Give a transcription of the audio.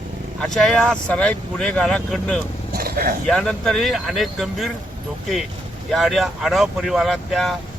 अशा या सराईत गुन्हेगाराकडनं यानंतरही अनेक गंभीर धोके या आढाव परिवारातल्या.